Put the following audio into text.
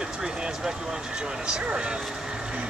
Three hands. Becky, why don't you join us? Sure.